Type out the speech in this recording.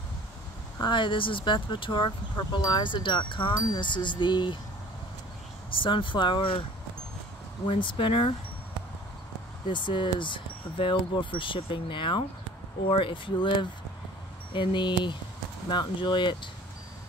Hi, this is Beth Batorek from PurpleLiza.com. This is the sunflower wind spinner. This is available for shipping now, or if you live in the Mountain Juliet